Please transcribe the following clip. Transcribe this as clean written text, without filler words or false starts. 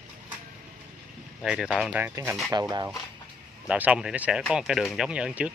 Đây thì thợ mình đang tiến hành bắt đầu đào. Đào xong thì nó sẽ có một cái đường giống như ở trước.